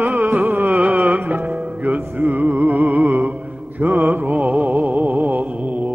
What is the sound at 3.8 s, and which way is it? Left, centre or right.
Mantra, right.